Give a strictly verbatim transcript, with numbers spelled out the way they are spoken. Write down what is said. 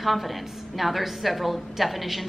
Confidence. Now there's several definitions.